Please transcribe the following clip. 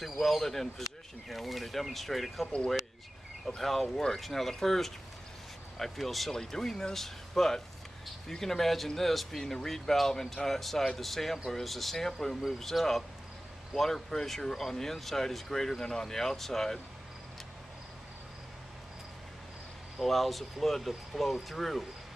Welded in position here. We're going to demonstrate a couple ways of how it works. Now the first, I feel silly doing this, but you can imagine this being the reed valve inside the sampler. As the sampler moves up, water pressure on the inside is greater than on the outside. Allows the fluid to flow through.